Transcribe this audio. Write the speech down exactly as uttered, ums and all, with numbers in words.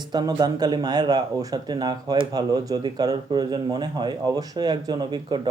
স্তন্যদানকালী মায়েরা ঔষধটি না খাওয়াই ভালো। যদি কারোর প্রয়োজন মনে হয়, অবশ্যই একজন অভিজ্ঞ।